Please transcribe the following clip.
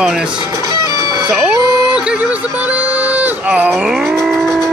Bonus. So, oh, can you give us the bonus? Oh.